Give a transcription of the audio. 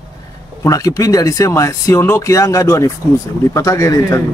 Kuna kipindi alisema siondoki Yanga hadi wanifukuze. Ulipataga ile interview?